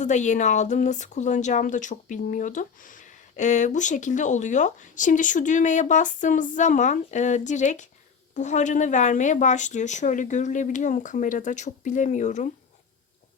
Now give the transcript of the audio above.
Da yeni aldım. Nasıl kullanacağımı da çok bilmiyordum. Bu şekilde oluyor. Şimdi şu düğmeye bastığımız zaman direkt buharını vermeye başlıyor. Şöyle görülebiliyor mu kamerada, çok bilemiyorum.